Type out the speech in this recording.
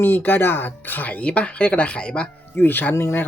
มีกระดาษไขปะเขาเรียกกระดาษไขปะอยู่อีกชั้นหนึ่งนะ